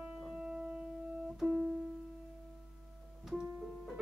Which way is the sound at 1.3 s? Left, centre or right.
Centre.